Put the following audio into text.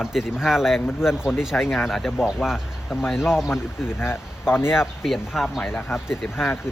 75 แรงเพื่อนๆคนที่ใช้งานอาจจะบอกว่าทำไมรอบมันอืดๆฮะตอนนี้เปลี่ยนภาพใหม่แล้วครับ 75 คือ